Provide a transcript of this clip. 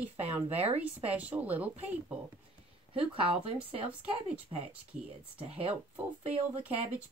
Found very special little people who call themselves Cabbage Patch Kids to help fulfill the Cabbage